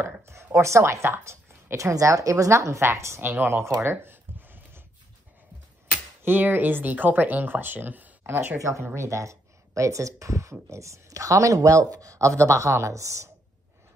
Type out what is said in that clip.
Or so I thought. It turns out it was not, in fact, a normal quarter. Here is the culprit in question. I'm not sure if y'all can read that, but it says it's Commonwealth of the Bahamas.